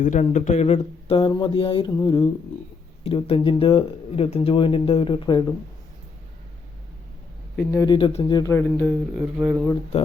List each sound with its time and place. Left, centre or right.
0.0 s speech: left
7.7 s speech: centre
9.1 s speech: centre